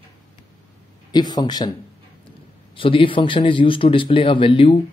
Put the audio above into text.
If function. So the if function is used to display a value.